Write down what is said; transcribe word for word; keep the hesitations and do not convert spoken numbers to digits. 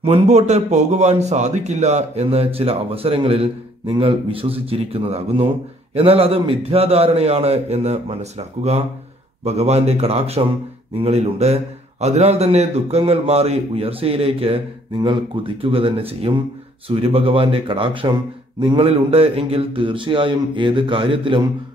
മുൻപോട്ട് പോകുവാൻ സാധിക്കില്ല എന്ന് ചില അവസരങ്ങളിൽ നിങ്ങൾ വിശ്വസിച്ചിരിക്കുന്നതാകുന്നു. എന്നാൽ അത് മിഥ്യാധാരണയാണ് എന്ന് മനസ്സിലാക്കുക. ഭഗവാന്റെ കടാക്ഷം നിങ്ങളിലുണ്ട്. അതിനാൽ തന്നെ ദുഃഖങ്ങൾ മാറി ഉയർച്ചയിലേക്ക് നിങ്ങൾ കുതിക്കുക തന്നെ ചെയ്യും. സൂര്യഭഗവാന്റെ കടാക്ഷം നിങ്ങളിലുണ്ട് എങ്കിൽ തീർച്ചയായും ഏത് കാര്യത്തിലും